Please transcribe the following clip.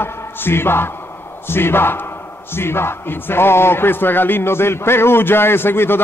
Si va, si va, si va in Serie. Oh, questo era l'inno del Perugia eseguito da